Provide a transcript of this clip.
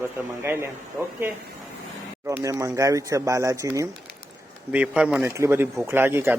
વસ્ત્ર મંગાવી લે. ઓકે, તો મેં મંગાવી છે બાલાજીની વેફર. મને એટલી બધી ભૂખ લાગી કે.